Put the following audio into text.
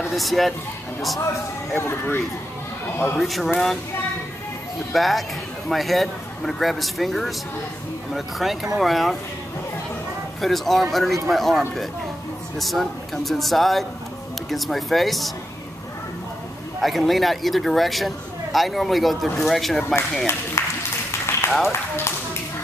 Of this yet. I'm just able to breathe. I'll reach around the back of my head. I'm going to grab his fingers. I'm going to crank him around, put his arm underneath my armpit. This one comes inside against my face. I can lean out either direction. I normally go the direction of my hand. Out.